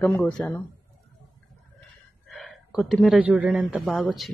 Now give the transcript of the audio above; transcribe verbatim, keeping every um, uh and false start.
కోసాను. కొత్తిమీర చూడండి ఎంత బాగా వచ్చింది.